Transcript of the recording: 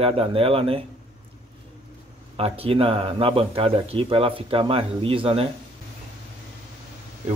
Olhada nela, né? Aqui na bancada aqui, para ela ficar mais lisa, né? Eu